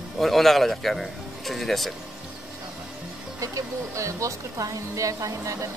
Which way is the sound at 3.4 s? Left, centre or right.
Right.